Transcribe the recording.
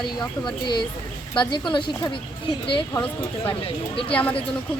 অথবা ড্রেস বা যে কোনো শিক্ষা ক্ষেত্রে খরচ করতে পারি। এটি আমাদের জন্য খুব।